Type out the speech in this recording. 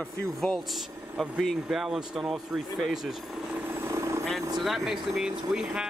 A few volts of being balanced on all three phases. And so that basically means we have.